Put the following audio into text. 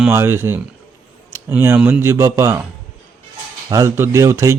આવે છે. અહીંયા મંજી બાપા હાલ તો દેવ થઈ.